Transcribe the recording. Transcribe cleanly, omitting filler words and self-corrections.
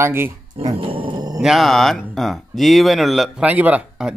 Frankie, ഞാൻ ജീവനുള്ള Frankie പറ.